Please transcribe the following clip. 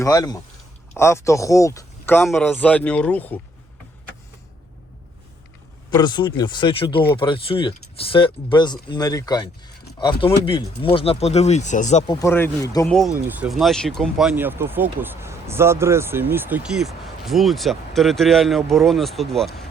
Гальма, автохолд, камера заднього руху присутня, все чудово працює, все без нарікань. Автомобіль можна подивитися за попередньою домовленістю в нашій компанії «Автофокус» за адресою: місто Київ, вулиця Територіальної оборони, 102.